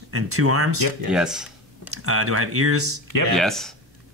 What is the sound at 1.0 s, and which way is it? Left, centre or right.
Speech, centre.